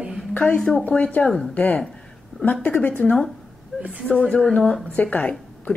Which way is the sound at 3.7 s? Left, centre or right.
Centre.